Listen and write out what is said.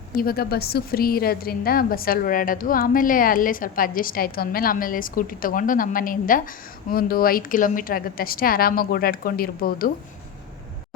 ಇವಾಗ bus free ಇರೋದ್ರಿಂದ ಬಸ್ಸಲ್ಲಿ ಓಡಾಡೋದು. ಆಮೇಲೆ ಅಲ್ಲೇ ಸ್ವಲ್ಪ ಅಡ್ಜಸ್ಟ್ ಆಯಿತು ಅಂದಮೇಲೆ ಆಮೇಲೆ ಸ್ಕೂಟಿ ತೊಗೊಂಡು ನಮ್ಮ ಮನೆಯಿಂದ ಒಂದು 5 ಕಿಲೋಮೀಟ್ರ್ ಆಗುತ್ತೆ ಅಷ್ಟೇ, ಆರಾಮಾಗಿ ಓಡಾಡ್ಕೊಂಡಿರ್ಬೋದು.